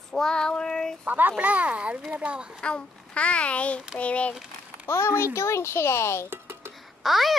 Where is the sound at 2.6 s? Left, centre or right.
Centre.